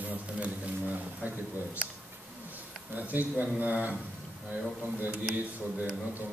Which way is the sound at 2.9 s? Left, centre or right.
Right.